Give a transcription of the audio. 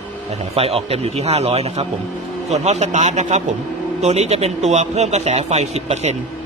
กระแสไฟออกเต็มอยู่ที่ 500 นะครับผม ส่วน Hot Start นะครับผม ตัวนี้จะเป็นตัวเพิ่มกระแสไฟ 10%